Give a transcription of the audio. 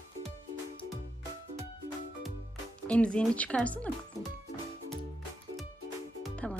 Emziğini çıkarsana kızım. Tamam.